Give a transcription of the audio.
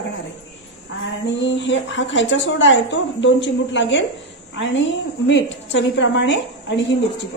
लागणार आहे. आणि हा खायचा सोडा आहे तो 2 चिमूट लागेल आणि मीठ चवीप्रमाणे आणि ही मिरची.